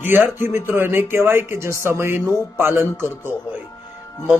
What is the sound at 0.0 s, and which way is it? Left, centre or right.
Music, right.